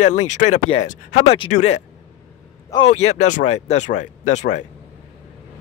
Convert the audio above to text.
That link straight up your ass. How about you do that? Oh, yep, that's right. That's right. That's right.